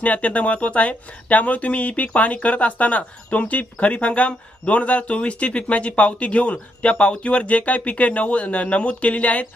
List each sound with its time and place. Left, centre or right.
0.0 s speech: left